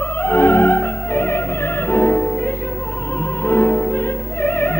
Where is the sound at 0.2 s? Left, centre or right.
Left.